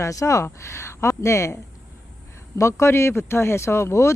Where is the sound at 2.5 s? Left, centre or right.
Left.